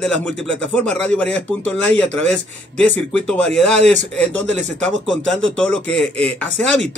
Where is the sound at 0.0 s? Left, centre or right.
Centre.